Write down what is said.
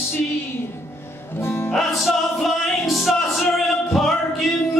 See, I saw a flying saucer in a park in